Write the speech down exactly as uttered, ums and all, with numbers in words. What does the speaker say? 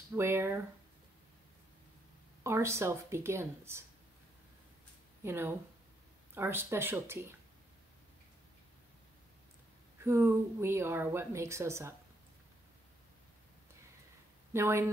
Where our self begins, you know, our specialty, who we are, what makes us up. Now, I